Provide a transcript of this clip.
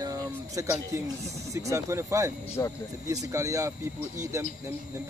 2 Kings 6 and 25. Exactly. So basically, you have people eat them.